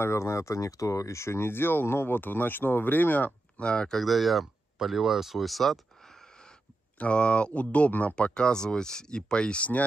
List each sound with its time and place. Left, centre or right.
0.0 s speech: left
3.5 s speech: centre
4.0 s speech: centre
7.0 s speech: left
8.2 s speech: centre